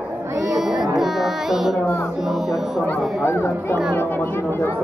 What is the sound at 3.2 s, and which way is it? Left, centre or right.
Speech, left.